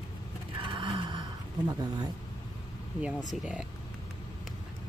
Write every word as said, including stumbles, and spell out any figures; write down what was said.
Oh my God. Y'all see that?